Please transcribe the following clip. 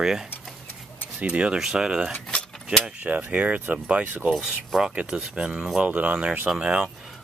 You see the other side of the jackshaft here. It's a bicycle sprocket that's been welded on there somehow.